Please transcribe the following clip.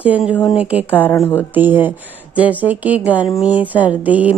Change होने के कारण होती है, जैसे कि गर्मी, सर्दी।